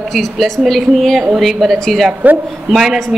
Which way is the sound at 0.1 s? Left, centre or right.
Centre.